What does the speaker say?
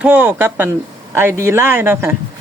โทรกับอัน ID LINE เนาะค่ะ